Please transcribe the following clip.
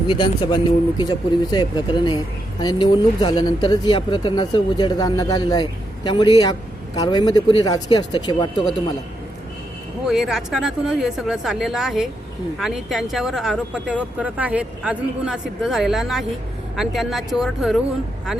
विधानसभा निवडणुकीच्या पूर्वीचं हे प्रकरण आहे आणि निवडणूक झाल्यानंतरच या प्रकरणाचं उजेडात आणण्यात आलेलं आहे. त्यामुळे या कारवाईमध्ये कोणी राजकीय हस्तक्षेप वाटतो का तुम्हाला? हो, हे राजकारणातूनच हे सगळं चाललेलं आहे आणि त्यांच्यावर आरोप प्रत्यारोप करत आहेत. अजून गुन्हा सिद्ध झालेला नाही आणि त्यांना चोर ठरवून आणि